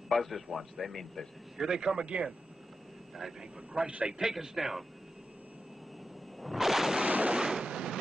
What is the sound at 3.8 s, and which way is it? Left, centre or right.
Speech, right.